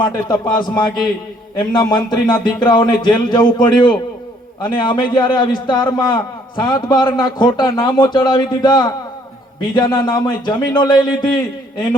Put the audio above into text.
માટે તપાસ માંગી, એમના મંત્રીના દીકરાઓને જેલ જવું પડ્યું. અને અમે જ્યારે આ વિસ્તારમાં 7-12ના ખોટા નામો ચડાવી દીધા, બીજાના નામે જમીનો લઈ લીધી, એનું.